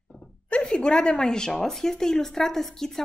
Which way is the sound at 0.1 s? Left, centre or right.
Left.